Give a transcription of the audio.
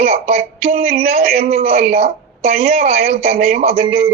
അല്ല, പറ്റുന്നില്ല എന്നുള്ളതല്ല, തയ്യാറായാൽ തന്നെയും അതിന്റെ ഒരു